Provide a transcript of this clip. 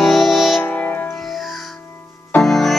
(no speech)